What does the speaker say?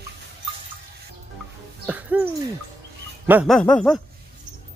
มา มา มา มา